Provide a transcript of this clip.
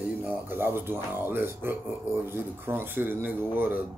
You know, because I was doing all this. It was either Crunk City Nigga What or